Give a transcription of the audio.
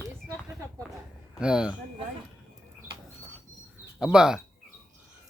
স্পষ্ট সব কথা। হ্যাঁ আব্বা।